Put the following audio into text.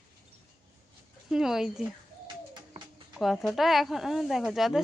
ওই যে কতটা এখন দেখো, যত।